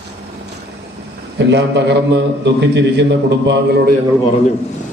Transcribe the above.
എല്ലാം തകർന്ന് ദുഃഖിച്ചിരിക്കുന്ന കുടുംബാംഗങ്ങളോട് ഞങ്ങൾ പറഞ്ഞു.